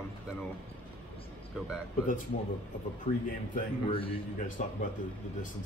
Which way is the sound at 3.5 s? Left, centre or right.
Centre.